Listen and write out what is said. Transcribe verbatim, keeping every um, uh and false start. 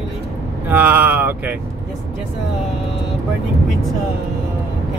Ah, okay. Just, just uh, burning queens uh,